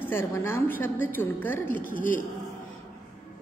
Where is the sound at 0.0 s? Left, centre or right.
Centre.